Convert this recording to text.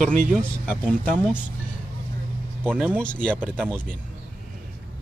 Tornillos, apuntamos, ponemos y apretamos bien.